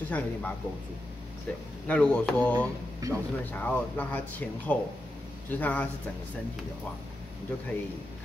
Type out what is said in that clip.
就像有点把它勾住。对，那如果说老师们想要让它前后，就是让它是整个身体的话，你就可以。